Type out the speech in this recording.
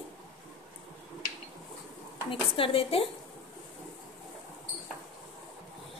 Mix कर देते हैं।